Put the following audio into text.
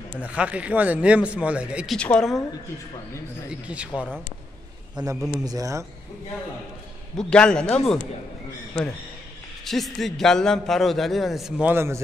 Mana haqiqiy mana nemis moli ekan. Ikkinchi qorinmi bu? Ikkinchi qorin, nemis. Ikkinchi qorin. Mana bunimiz ham. Bu golland bu. Mana чистый golland породали mana molimiz.